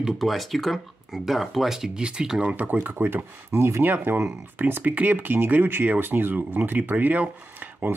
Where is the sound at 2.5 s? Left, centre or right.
Right.